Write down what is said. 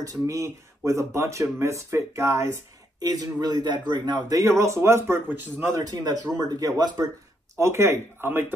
To me, with a bunch of misfit guys, isn't really that great. Now, if they get Russell Westbrook, which is another team that's rumored to get Westbrook, okay, I'll make the